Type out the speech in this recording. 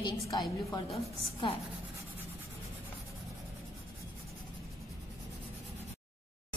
Taking sky blue for the sky.